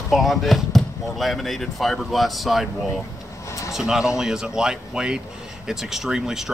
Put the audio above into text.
Bonded or laminated fiberglass sidewall. So not only is it lightweight, it's extremely strong.